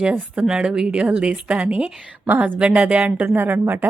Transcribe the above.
చేస్తున్నాడు వీడియోలు తీస్తా అని. మా హస్బెండ్ అదే అంటున్నారనమాట.